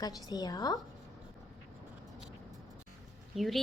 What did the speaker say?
닦아주세요. 유리.